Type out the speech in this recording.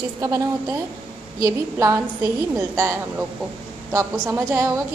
चीज़ का बना होता है? ये भी प्लांट से ही मिलता है हम लोग को। तो आपको समझ आया होगा कि।